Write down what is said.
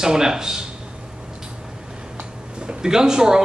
Someone else. The gun store